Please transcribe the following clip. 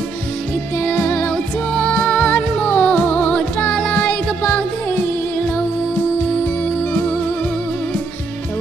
I tel lo chuan mo ta lai ka bang thei lo.